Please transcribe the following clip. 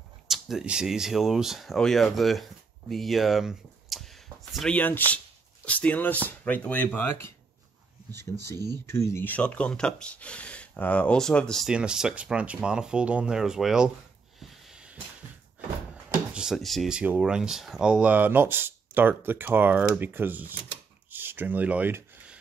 That you see these halos. Oh yeah, the 3-inch stainless right the way back, as you can see, to the shotgun tips. Also have the stainless 6-branch manifold on there as well. Just let you see these halo rings. I'll not start the car because it's extremely loud.